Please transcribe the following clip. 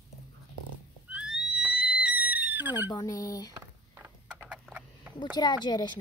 Ale Bonnie, buď rád, že jedeš.